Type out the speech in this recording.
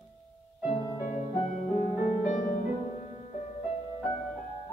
(no speech)